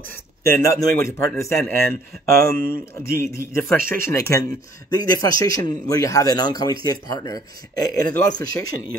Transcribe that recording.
And not knowing what your partner stand, and the frustration that can, the frustration where you have a non-communicative partner, it is a lot of frustration.